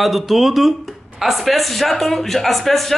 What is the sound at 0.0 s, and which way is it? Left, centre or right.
Speech, centre.